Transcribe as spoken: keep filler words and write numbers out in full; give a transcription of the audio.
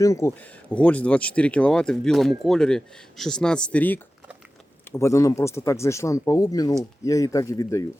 Машинку Гольф двадцять чотири кіловати в білому кольорі, шістнадцятий рік. Вона нам просто так зайшла по обміну, я її так і віддаю.